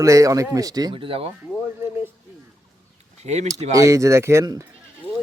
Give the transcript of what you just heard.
আসলে অনেক মিষ্টি। সেই মিষ্টি ভাই। এই যে দেখেন।